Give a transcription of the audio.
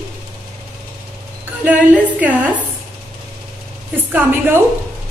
Colorless gas is coming out.